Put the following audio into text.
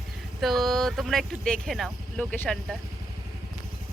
তো তোমরা একটু দেখে নাও লোকেশনটা।